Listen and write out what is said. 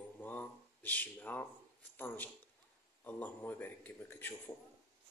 اليوم الجمعة في طنجة، اللهم بارك. كما كتشوفوا.